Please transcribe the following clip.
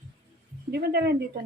Hindi ba dalhin dito?